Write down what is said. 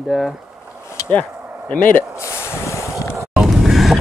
And yeah, they made it.